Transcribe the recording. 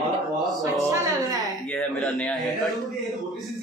अच्छा लग रहा है। ये है मेरा नया हेयर कट।